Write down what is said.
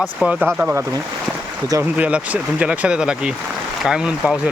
पाऊस पळता आता बघा तुम्ही, त्याच्यावरून तुमच्या लक्षात येताला की काय म्हणून पाऊस.